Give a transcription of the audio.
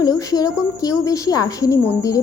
হলেও সেরকম কেউ বেশি আসেনি মন্দিরে।